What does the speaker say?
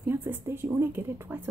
Fiance stays, you only get it twice.